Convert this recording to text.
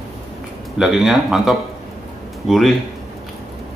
Dagingnya mantap, gurih.